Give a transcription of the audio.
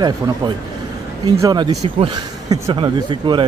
Telefono poi in zona di sicurezza.